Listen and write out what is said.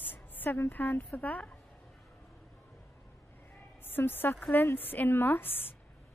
£7 for that. Some succulents in moss.